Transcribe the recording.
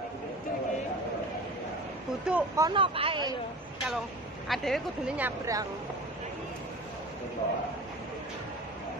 Kudu kono kae. Kalau adewe kudune nyabrang.